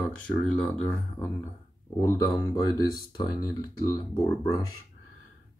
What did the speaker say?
Luxury ladder, and all done by this tiny little bore brush.